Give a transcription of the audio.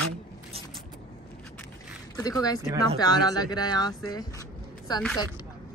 तो देखो गाइस कितना प्यारा लग रहा है यहाँ से सनसेट।